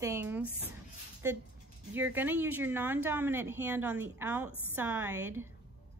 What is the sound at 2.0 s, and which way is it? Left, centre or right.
Speech, centre.